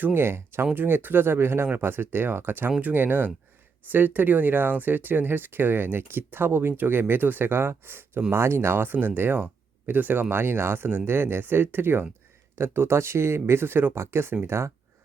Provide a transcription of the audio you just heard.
장중에 투자자별 현황을 봤을 때요. 아까 장중에는 셀트리온이랑 셀트리온 헬스케어의 기타 법인 쪽에 매도세가 좀 많이 나왔었는데요. 매도세가 많이 나왔었는데, 셀트리온 일단 또 다시 매수세로 바뀌었습니다.